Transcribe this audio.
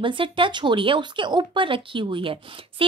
से टच हो रही है, उसके ऊपर रखी हुई है।